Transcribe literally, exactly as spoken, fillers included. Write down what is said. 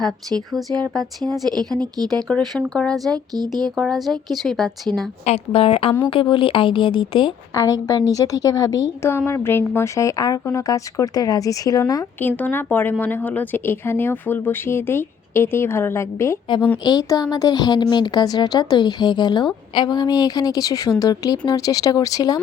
ভাবছি, খুঁজে আর পাচ্ছি না যে এখানে কি ডেকোরেশন করা যায়, কি দিয়ে করা যায়, কিছুই পাচ্ছি না। একবার আম্মুকে বলি আইডিয়া দিতে, আরেকবার নিজে থেকে ভাবি। তো আমার ব্রেন মশাই আর কোনো কাজ করতে রাজি ছিল না, কিন্তু না পরে মনে হলো যে এখানেও ফুল বসিয়ে দেই, এতেই ভালো লাগবে। এবং এই তো আমাদের হ্যান্ডমেড গাজরাটা তৈরি হয়ে গেল। এবং আমি এখানে কিছু সুন্দর ক্লিপ নেওয়ার চেষ্টা করছিলাম।